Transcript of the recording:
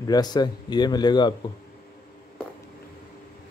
Dress है, ये मिलेगा आपको।